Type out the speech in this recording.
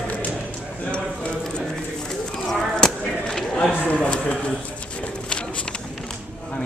I just know about the pictures.